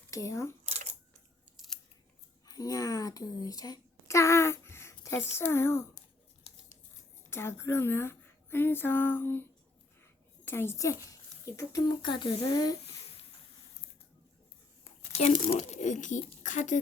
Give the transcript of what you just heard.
볼게요. 하나, 둘, 셋. 짠! 됐어요. 자, 그러면 완성. 자, 이제 이 포켓몬 카드를 포켓몬 여기 카드.